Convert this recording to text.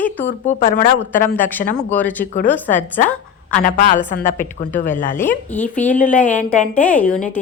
తూర్పు, పరమడ, ఉత్తరం, దక్షిణం, గోరుచిక్కుడు, సజ్జ, అనప, అలసంద పెట్టుకుంటూ వెళ్ళాలి. ఈ ఫీల్డ్లో ఏంటంటే యూనిట్.